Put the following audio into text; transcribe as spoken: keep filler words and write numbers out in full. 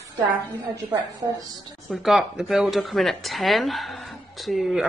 Dad, you've had your breakfast. We've got the builder coming at ten to